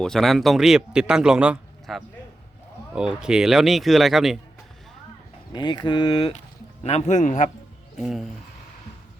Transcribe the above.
ฉะนั้นต้องรีบติดตั้งกล่องเนาะ ครับ โอเค แล้วนี่คืออะไรครับนี่ นี่คือน้ำผึ้งครับ อืม